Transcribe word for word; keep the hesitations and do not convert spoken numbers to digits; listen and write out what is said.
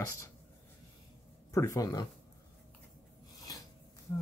Pretty fun, though.